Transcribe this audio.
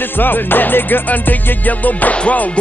His own. That nigga under your yellow brick road.